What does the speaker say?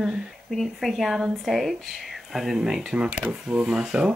We didn't freak out on stage. I didn't make too much of a fool of myself.